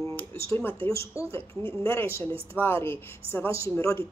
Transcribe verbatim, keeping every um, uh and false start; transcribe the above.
Što imate još uvek nerešene stvari sa vašim roditeljima.